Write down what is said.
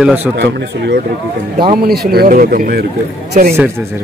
சுத்தம். தாமணி சுழியோடு இருக்கு. தாமணி சுழியோடு பக்கமே இருக்கு. சரிங்க. சரி சரி சரி.